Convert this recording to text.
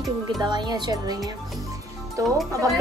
क्योंकि उनकी दवाइयाँ चल रही हैं। तो अब हम।